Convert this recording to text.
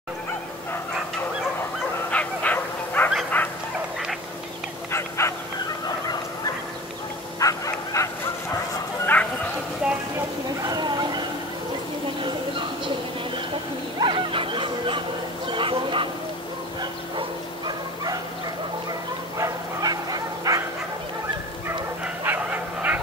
Lepší start měl Kresl, ale těsně za ním se drží červená deska Queen, takže souboj.